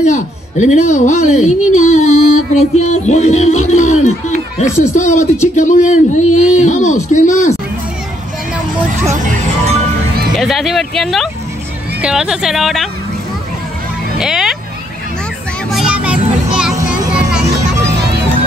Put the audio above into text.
Venga, eliminado, vale. Eliminada, preciosa. Muy bien, Batman. Eso es todo, Batichica, muy bien. Muy bien. Vamos, ¿quién más? Estoy divirtiendo mucho. ¿Te estás divirtiendo? ¿Qué vas a hacer ahora? ¿Eh? No sé, voy a ver porque ya están cerrando casi todos los